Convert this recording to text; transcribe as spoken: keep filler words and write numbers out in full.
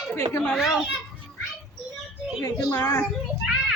เพ่งขึ้นมาเร็ว เพ่งขึ้นมา